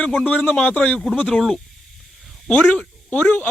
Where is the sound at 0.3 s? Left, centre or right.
Left.